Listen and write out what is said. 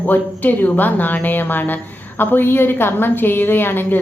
ഒറ്റ രൂപ നാണയമാണ്. അപ്പോൾ ഈ ഒരു കർമ്മം ചെയ്യുകയാണെങ്കിൽ